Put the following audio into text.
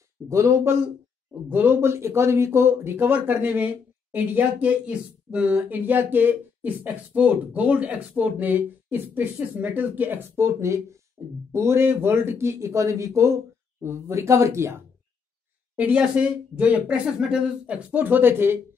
Global economy को recover करने में इंडिया के इस export, gold export ने, इस प्रेशियस मेटल के एक्सपोर्ट ने पूरे वर्ल्ड की इकोनॉमी को रिकवर किया। इंडिया से जो ये precious metal export होते थे।